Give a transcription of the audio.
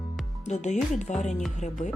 Додаю відварені гриби.